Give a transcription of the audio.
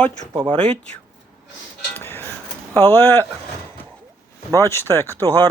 Поварить. Але бачите, як хто гарно.